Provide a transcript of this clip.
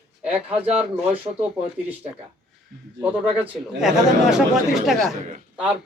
1935 টাকা। কত টাকা ছিল? 1935 টাকা। তার।